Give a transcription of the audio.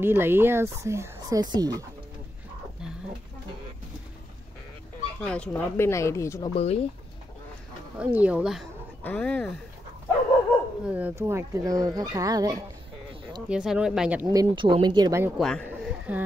Đi lấy xe xỉ. Đấy. Rồi chúng nó bên này thì chúng nó bới nó nhiều ra. À, thu hoạch từ giờ khá khá rồi đấy. Thì em xem nó bài nhặt bên chuồng bên kia được bao nhiêu quả.